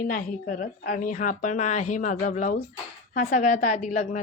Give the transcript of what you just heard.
नाही करत. आणि हा पण आहे माझा ब्लाऊज. हा सगळ्यात आधी लग्नात.